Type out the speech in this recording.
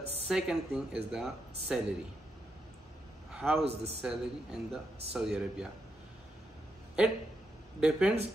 Second thing is the salary. How is the salary in the Saudi Arabia? It depends.